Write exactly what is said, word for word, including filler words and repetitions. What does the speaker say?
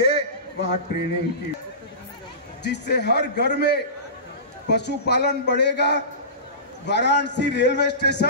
वहां ट्रेनिंग की, जिससे हर घर में पशुपालन बढ़ेगा। Varanasi railway station.